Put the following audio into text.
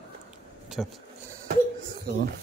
चल।